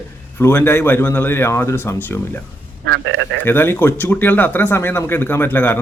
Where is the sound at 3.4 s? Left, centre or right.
Left.